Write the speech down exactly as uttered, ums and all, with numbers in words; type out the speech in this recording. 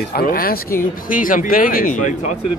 I'm asking you, please. I'm begging nice. you. Like, talk to the.